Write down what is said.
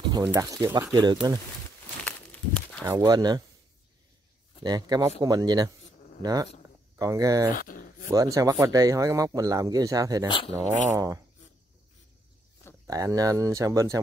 Mình đặt chưa bắt chưa được nữa nè. À quên nữa. Nè cái móc của mình vậy nè. Đó. Còn cái bữa anh sang bắt ba tri hỏi cái móc mình làm kiểu sao thì nè. Nó. Tại anh sang bên sang.